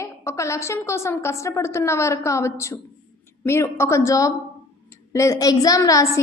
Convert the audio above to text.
ఒక లక్ష్యం కోసం కష్టపడుతున్న వారు కావచ్చు. మీరు ఒక జాబ్ లేదా ఎగ్జామ్ రాసి.